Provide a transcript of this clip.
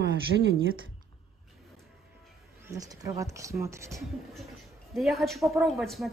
А Женя нет. Настя кроватки смотрит. Да я хочу попробовать смотреть.